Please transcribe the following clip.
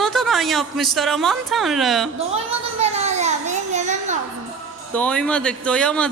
Çikolatadan yapmışlar, aman tanrım. Doymadım ben hala. Benim yemem lazım. Doymadık, doyamadık.